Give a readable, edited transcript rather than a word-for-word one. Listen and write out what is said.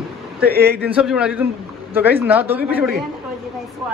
तो एक दिन सब्जी बना दी तुम तो गाइस नहा धो के पीछे पड़ गए।